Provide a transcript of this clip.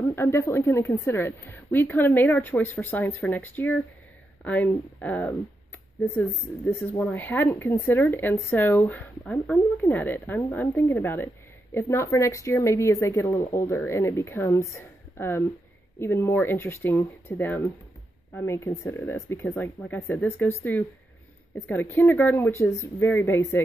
I'm definitely going to consider it. We kind of made our choice for science for next year. This is one I hadn't considered, and so I'm looking at it. I'm thinking about it. If not for next year, maybe as they get a little older and it becomes even more interesting to them, I may consider this because, like I said, this goes through. It's got a kindergarten, which is very basic.